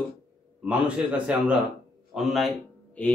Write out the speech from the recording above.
মানুষের কাছে আমরা অন্যায় এই।